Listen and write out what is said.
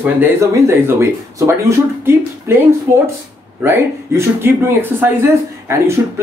When there is a will, there is a way. So, but you should keep playing sports, right? You should keep doing exercises and you should play.